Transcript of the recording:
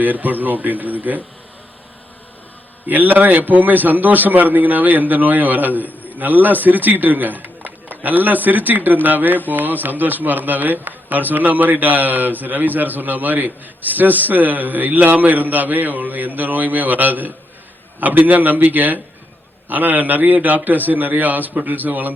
ஏற்படணும் அப்படின்றதுக்கு எல்லாரும் எப்பவுமே சந்தோஷமா இருந்தீங்கன்னாவே எந்த நோயும் வராது. நல்லா சிரிச்சுக்கிட்டு இருங்க. நல்லா சிரிச்சுக்கிட்டு இருந்தாவே போதும். சந்தோஷமா இருந்தாவே, அவர் சொன்ன மாதிரி, ரவி சார் சொன்ன மாதிரி, ஸ்ட்ரெஸ் இல்லாம இருந்தாவே உங்களுக்கு எந்த நோயுமே வராது அப்படின்னு தான் நம்பிக்கை. ஆனா நிறைய டாக்டர்ஸ், நிறைய ஹாஸ்பிட்டல்ஸ் வளர்ந்து.